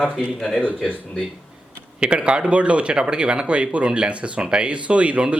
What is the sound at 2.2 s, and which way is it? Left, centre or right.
Speech, right.